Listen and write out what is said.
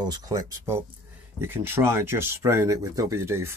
Those clips, but you can try just spraying it with WD.